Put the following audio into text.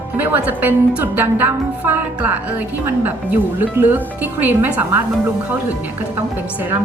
ไม่ว่าจะเป็นจุดด่างดำฝ้ากระเอยที่มันแบบอยู่ลึกๆ ที่ครีมไม่สามารถบำรุงเข้าถึงเนี่ยก็จะต้องเป็นเซรั่ม